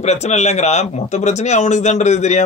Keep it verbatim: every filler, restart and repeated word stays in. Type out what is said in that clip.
பிரச்சனை இல்லைங்கிறான், மொத்த பிரச்சனையும் அவனுக்கு தான்ன்றது தெரியாம.